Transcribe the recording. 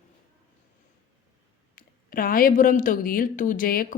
ராயபுரம் தொகுதியில் து.